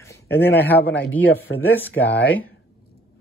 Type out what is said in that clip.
And then I have an idea for this guy.